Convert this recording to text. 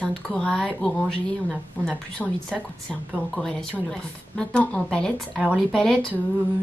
Teinte corail, orangé, on a plus envie de ça, quoi. C'est un peu en corrélation avec le printemps. Maintenant en palette, alors les palettes,